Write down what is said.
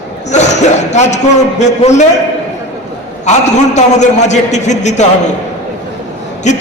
কাজ করলে আধ ঘন্টা আমাদের মাঝে টিফিন দিতে হবে। কিন্তু।